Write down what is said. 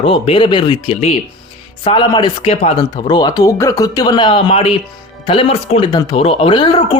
ಬೇರೆ ಬೇರೆ ರೀತಿಯಲ್ಲಿ ಸಾಲ ಮಾಡಿ ಎಸ್ಕೇಪ್ ಆದಂಥವರು ಅಥವಾ ಉಗ್ರ ಕೃತ್ಯವನ್ನ ಮಾಡಿ ತಲೆಮರೆಸ್ಕೊಂಡಿದ್ದಂಥವ್ರು, ಅವರೆಲ್ಲರೂ ಕೂಡ.